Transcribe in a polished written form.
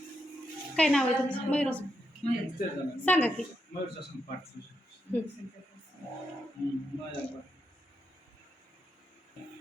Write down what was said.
काय नाव आहे तुमचं? मयूर सांगा की. मयूर पाटील. हं. माझ्या.